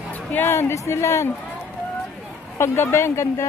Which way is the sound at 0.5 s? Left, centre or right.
Left.